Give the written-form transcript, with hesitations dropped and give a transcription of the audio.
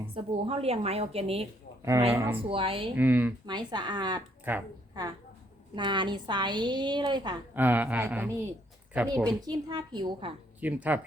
สบู่เฮาเลี้ยงไหมออร์แกนิก ไหมเฮาสวย อืม ไหมสะอาด ครับ ค่ะหน้านี่ใสเลยค่ะ อ่าอ่า ใส่ตัวนี้ ครับผม ตัวนี้เป็นครีมทาผิวค่ะ ครีมทา